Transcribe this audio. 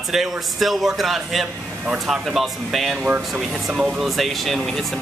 Today we're still working on hip, and we're talking about some band work. So we hit some mobilization, we hit some